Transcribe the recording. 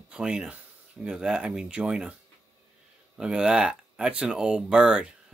Planer. Look at that. I mean joiner. Look at that. That's an old bird.